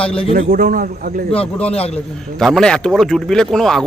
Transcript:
আগ লেগে। গোডাউন আগ লেগেছে? গোডাউনে আগ লেগে। তার মানে এত বড় জুট মিলে কোনো আগুন।